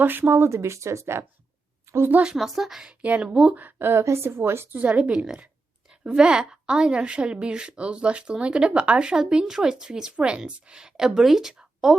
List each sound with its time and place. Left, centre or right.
0.0 s speech: right
2.0 s speech: right
2.3 s a woman's voice: centre
3.0 s a woman's voice: right
3.6 s speech: right
4.8 s a woman's voice: centre